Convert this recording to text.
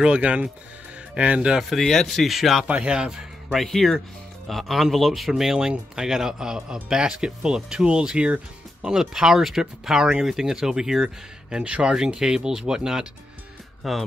Drill gun. And for the Etsy shop, I have right here envelopes for mailing. I got a basket full of tools here, along with a power strip for powering everything that's over here and charging cables, whatnot.